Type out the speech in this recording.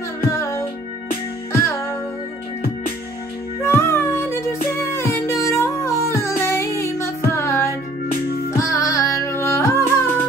Of love. Oh. Run into sin, do it all in the name of fun. Fun, whoa.